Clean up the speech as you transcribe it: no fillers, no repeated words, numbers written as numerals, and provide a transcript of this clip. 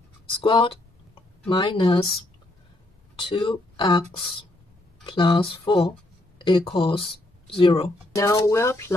squared minus 2x plus 4 equals 0. Now we apply.